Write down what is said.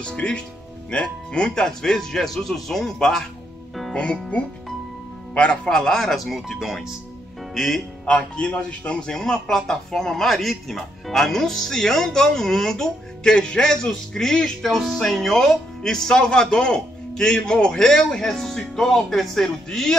Cristo, né? Muitas vezes Jesus usou um barco como púlpito para falar às multidões. E aqui nós estamos em uma plataforma marítima, anunciando ao mundo que Jesus Cristo é o Senhor e Salvador, que morreu e ressuscitou ao terceiro dia.